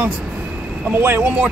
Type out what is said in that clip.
I'm gonna weigh it one more